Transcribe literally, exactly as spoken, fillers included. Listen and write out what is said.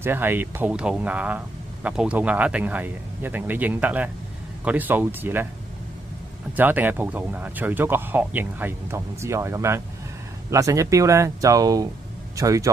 者係葡萄牙。嗱，葡萄牙一定係嘅，一定你認得咧嗰啲數字咧，就一定係葡萄牙。除咗個殼型係唔同之外，咁樣嗱，成隻錶咧就除咗。